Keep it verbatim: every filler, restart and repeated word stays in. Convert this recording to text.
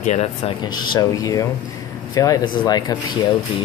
Get it so I can show you. I feel like this is like a P O V.